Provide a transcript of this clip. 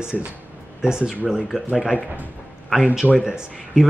This is really good. Like I enjoy this. Even